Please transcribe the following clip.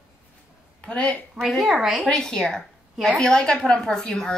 Put it right here, right? Put it here. Here? I feel like I put on perfume earlier.